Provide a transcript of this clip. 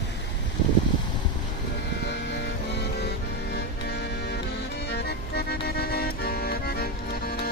(no speech)